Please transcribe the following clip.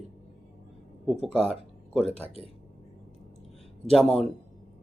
উপকার করে থাকে। যেমন।